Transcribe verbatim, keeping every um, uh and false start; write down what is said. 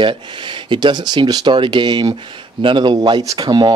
Yet. It doesn't seem to start a game. None of the lights come on.